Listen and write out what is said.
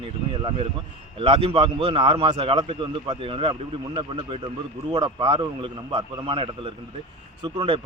இருக்கும், எல்லாமே இருக்கும். எல்லாத்தையும் பார்க்கும்போது நான் 6 மாத காலத்துக்கு வந்து பார்த்தீங்கன்னா அப்படி இப்படி முன்ன பின்ன போயிட்டு வரும்போது குருவோட பார்வை உங்களுக்கு ரொம்ப அற்புதமான இடத்துல இருக்கின்றது. சுக்கிரனுடைய.